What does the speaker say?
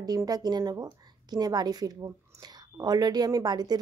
ডিমটা কিনে নেব, কিনে বাড়ি ফিরবো। অলরেডি আমি বাড়িতে।